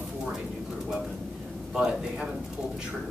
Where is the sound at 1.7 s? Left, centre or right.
Centre.